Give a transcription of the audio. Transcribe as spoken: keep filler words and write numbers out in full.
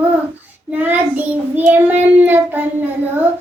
నా దివ్యమన్న పన్నులు.